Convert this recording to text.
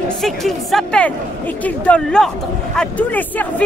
C'est qu'ils appellent et qu'ils donnent l'ordre à tous les services.